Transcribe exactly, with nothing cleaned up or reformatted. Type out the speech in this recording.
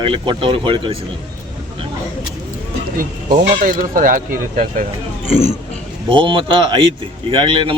ಈಗಾಗಲೇ ಕೊಟ್ಟವ್ರಿಗೆ ಹೊಳ್ಳಿ ಕಳಿಸಿದ್ದಾರೆ. ಈಗ ಬಹುಮತ ಇದ್ರು ಸರ್, ಯಾಕೆ ಈ ರೀತಿ ಆಗ್ತಾ ಇದೆ? ಬಹುಮತ ಐತಿ ಈಗಾಗಲೇ ನಮ್ಮ.